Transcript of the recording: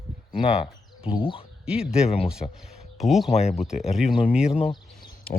На плуг і дивимося. Плуг має бути рівномірно.